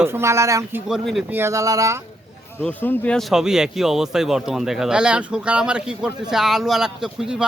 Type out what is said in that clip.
রসুন আলারা এখন কি করবি নি, পেঁয়াজ আলারা? রসুন পেঁয়াজ সবই একই অবস্থায় বর্তমান দেখা যাচ্ছে। তাহলে এখন সরকার আমার কি করতেছে, আলু আলা তো খুঁজি।